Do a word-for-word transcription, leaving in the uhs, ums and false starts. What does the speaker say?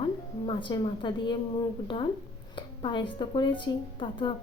মাছের মাথা দিয়ে মুগ ডাল, পায়েস তো করেছি, তা তো।